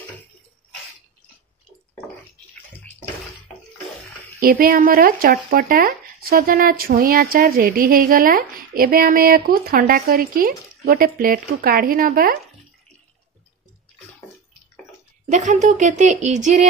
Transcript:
ଏବେ ଆମର ଚଟପଟା ସଜନା ଛୁଇଁ ଆଚାର ରେଡ଼ି ହେଇଗଲା। ଏବେ ଆମେ ଏହାକୁ ଥଣ୍ଡା କରିକି ଗୋଟେ ପ୍ଲେଟକୁ କାଢ଼ି ନେବା। ଦେଖନ୍ତୁ କେତେ ଇଜିରେ।